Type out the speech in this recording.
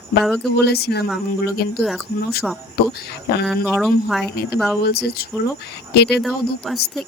বাবাকে বলেছিলাম আমগুলো কিন্তু এখনও শক্ত, নরম হয়নি। তো বাবা বলছে ছোলো কেটে দাও দুপাশ থেকে।